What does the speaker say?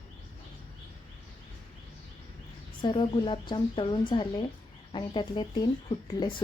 सर्व गुलाबजाम तळून झाले आणि त्यातले 3 फुटले.